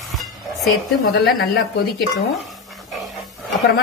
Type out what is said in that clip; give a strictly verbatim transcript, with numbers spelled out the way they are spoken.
சேர்த்து முதல்ல நல்லா கொதிக்கட்டும். அப்புறமா.